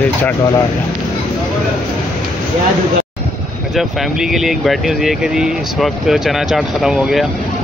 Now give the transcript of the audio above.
चाट वाला आ गया। अच्छा, फैमिली के लिए एक बैड न्यूज़ ये है कि जी इस वक्त चना चाट ख़त्म हो गया।